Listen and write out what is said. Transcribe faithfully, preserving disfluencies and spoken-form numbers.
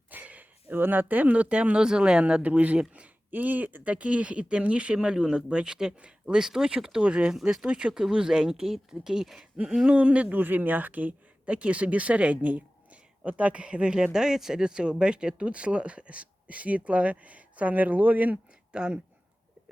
Вона темно-темно-зелена, друзі. І такий і темніший малюнок, бачите, листочок теж, листочок вузенький, такий, ну, не дуже м'який, такий собі середній. Отак виглядає серед цього, бачите, тут світла Summer Lovin', там.